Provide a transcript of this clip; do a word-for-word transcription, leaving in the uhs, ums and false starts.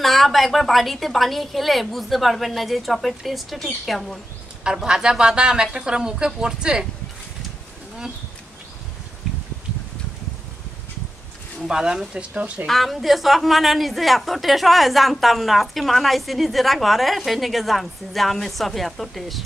না বা একবার বাড়িতে বানিয়ে খেলে বুঝতে পারবেন না যে চপের টেস্টটা ঠিক কেমন। আর ভাজা বাদাম একটা করে মুখে পড়ছে, বাদামের টেস্টটাও সেই। আম দিয়ে চপ মানে নিজে এত টেস্ট হয় জানতাম না, আজকে মানাইছি নিজেরা ঘরে, সেই নিয়ে জানছি যে আমের চপ এত টেস্ট।